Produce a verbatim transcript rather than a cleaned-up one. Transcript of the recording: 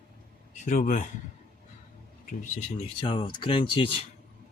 Śruby oczywiście się nie chciały odkręcić.